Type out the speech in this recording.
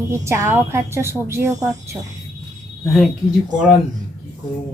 কি চাও খাচ্ছ, সবজিও খাচ্ছ? হ্যাঁ, কিছু করার নেই, কি করবো।